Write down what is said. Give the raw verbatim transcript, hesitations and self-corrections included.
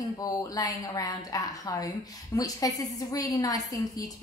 Ball laying around at home, in which case this is a really nice thing for you to